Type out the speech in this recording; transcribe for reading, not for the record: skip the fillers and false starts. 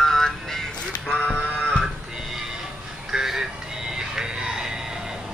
बातें करती है।